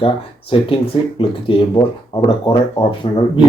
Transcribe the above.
Settings click ചെയ്യുമ്പോൾ അവിടെ കുറേ ഓപ്ഷനുകൾ.